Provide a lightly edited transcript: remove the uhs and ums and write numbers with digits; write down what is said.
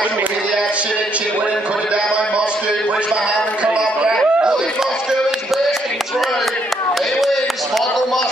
The City, Chitwin, Quidamo, Moscow, Bridge Mahan and Columbia. Louis Moscow is bursting through. He wins. Michael Moscow.